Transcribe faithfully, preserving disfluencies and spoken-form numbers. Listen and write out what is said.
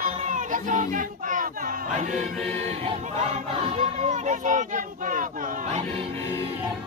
Ndezonke mugwagwa. Handimire kufamba. Ndezonke mugwagwa. Handimire.